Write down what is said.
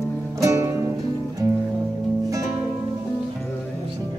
(no speech)